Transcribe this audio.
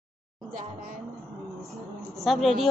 जा रहा है ना। सब रेडी।